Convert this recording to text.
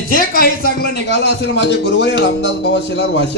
जे काही चांगलं निघालं असेल माझे गुरुवर्य रामदास बाबा शेलार वाशी.